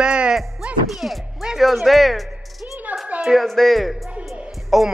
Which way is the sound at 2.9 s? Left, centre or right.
Right.